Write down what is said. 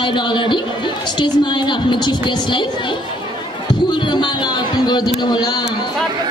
आएर अगाडि स्टेजमा आएर आफ्नो चिफ गेस्टलाई फुल र माला अर्पण गरिदिनु होला।